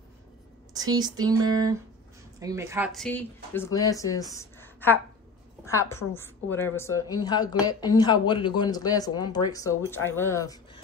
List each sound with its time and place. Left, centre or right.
0.7 s a woman's voice: centre